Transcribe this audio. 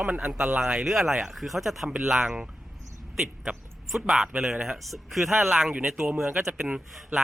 มันอันตรายหรืออะไรอ่ะ คือเขาจะทำเป็นราง ติดกับฟุตบาทไปเลยนะฮะ คือถ้ารางอยู่ในตัวเมืองก็จะเป็นราง